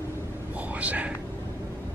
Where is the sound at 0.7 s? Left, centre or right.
Centre.